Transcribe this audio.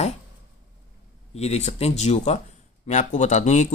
ये देख सकते हैं जियो का। मैं आपको बता दूं ये।